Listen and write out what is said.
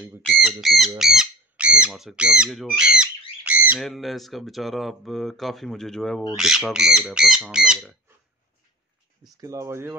किस वजह से जो है वो मार सकती है। अब ये जो स्नेल है इसका बेचारा अब काफ़ी मुझे जो है वो डिस्टर्ब लग रहा है, परेशान लग रहा है। इसके अलावा ये।